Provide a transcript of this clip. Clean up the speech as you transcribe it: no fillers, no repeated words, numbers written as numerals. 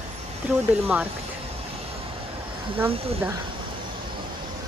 Тродельмаркт. Нам туда.